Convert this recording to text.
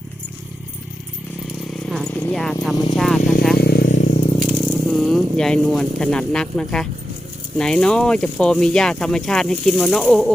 หากินยาธรรมชาตินะคะ อื้อหือยายนวลถนัดนักนะคะ ไหนเนาะจะพอมีหญ้าธรรมชาติให้กินมาเนาะโอ้โอ้